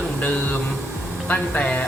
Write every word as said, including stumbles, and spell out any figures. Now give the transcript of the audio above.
รื่องดื่มตั้งแต่